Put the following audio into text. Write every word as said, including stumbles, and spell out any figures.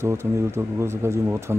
통해도 그곳에 가지 못한다.